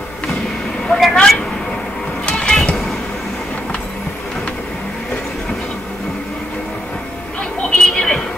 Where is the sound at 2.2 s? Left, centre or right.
Centre.